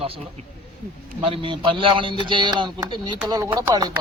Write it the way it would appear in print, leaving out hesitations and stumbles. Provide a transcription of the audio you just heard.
అసలు. మరి మేము పని లేకుండా ఎందుకు చేయాలనుకుంటే మీ పిల్లలు కూడా పాడైపోతారు.